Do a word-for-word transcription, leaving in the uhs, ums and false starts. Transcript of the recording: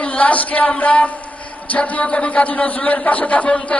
লাশকে আমরা জাতীয় কবি কাজী নজরুলের পাশে দাফন।